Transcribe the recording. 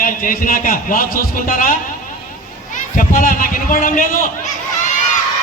చేసినాక వాళ్ళు చూసుకుంటారా? చెప్పాలా? నాకు వినపడడం లేదు.